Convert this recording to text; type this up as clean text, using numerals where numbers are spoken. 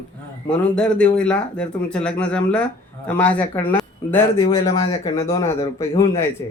म्हणून दर दिवाळीला जर तुमचं लग्न जमलं तर माझ्याकडनं दर दिवाळीला माझ्याकडनं 2000 रुपये घेऊन जायचे.